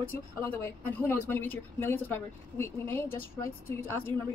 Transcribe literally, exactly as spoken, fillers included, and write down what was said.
You along the way. And who knows, when you reach your million subscriber, we, we may just write to you to ask, do you remember?